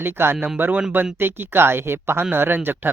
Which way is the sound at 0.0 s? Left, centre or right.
Right.